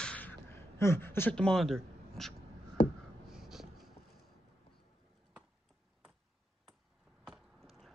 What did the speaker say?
Let's check the monitor.